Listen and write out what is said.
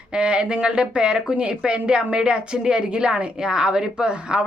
നിങ്ങളുടെ പേരക്കുഞ്ഞ് ഇപ്പം എന്റെ അമ്മയുടെ അച്ഛന്റെ അരികിലാണ്. അവരിപ്പോൾ.